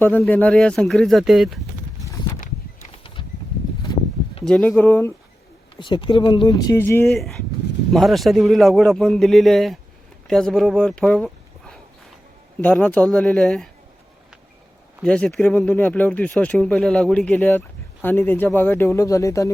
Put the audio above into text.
उत्पादन देणारे या संकरित जाती आहेत, जेणेकरून शेतकरी बंधूंची जी महाराष्ट्रात एवढी लागवड आपण दिलेली आहे, त्याचबरोबर फळ धारणा चालू झालेली आहे. ज्या शेतकरी बंधूंनी आपल्यावरती विश्वास ठेवून पहिल्या लागवडी केल्यात आणि त्यांच्या बागा डेव्हलप झालेत आणि.